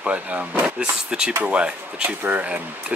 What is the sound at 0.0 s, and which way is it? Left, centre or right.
Speech, right.